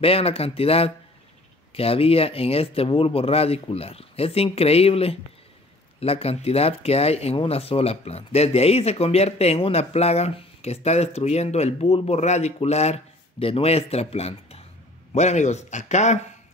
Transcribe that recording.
Vean la cantidad que había en este bulbo radicular. Es increíble la cantidad que hay en una sola planta. Desde ahí se convierte en una plaga que está destruyendo el bulbo radicular de nuestra planta. Bueno amigos, acá